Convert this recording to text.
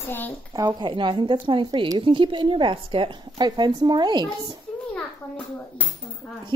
Think. Okay, no, I think that's plenty for you. You can keep it in your basket. All right, find some more eggs. Why is Jimmy not going to do an Easter hunt?